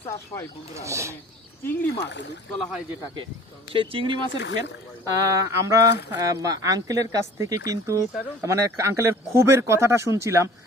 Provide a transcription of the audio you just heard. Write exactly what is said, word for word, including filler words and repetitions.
চাষ হয় বন্ধুরা, মানে চিংড়ি মাছ বলা হয় যেটাকে, সেই চিংড়ি মাছের ঘের। আহ, আমরা আহ, আঙ্কেলের কাছ থেকে কিন্তু মানে আঙ্কেলের ক্ষোভের কথাটা শুনছিলাম।